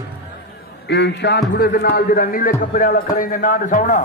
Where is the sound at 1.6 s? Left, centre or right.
Left.